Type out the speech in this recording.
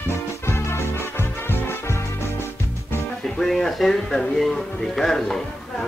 Se pueden hacer también de carne, ¿no?